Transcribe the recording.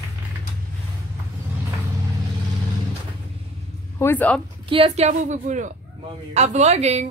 Who is up? Kiyès ki ap ouvri pou nou? Mommy. I'm vlogging.